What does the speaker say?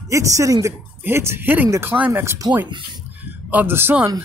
It's hitting the climax point of the sun.